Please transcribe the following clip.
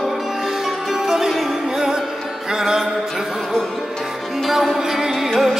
Da minha grande dor, não rias.